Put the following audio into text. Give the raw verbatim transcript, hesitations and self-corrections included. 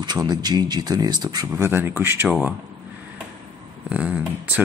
Uczony gdzie indziej. To nie jest to przepowiadanie Kościoła. Cel.